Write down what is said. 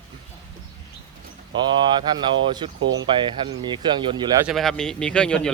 พอท่านเอาชุดโครงไปท่านมีเครื่องยนต์อยู่แล้วใช่ไหมครับมีเครื่องยนต์อยู่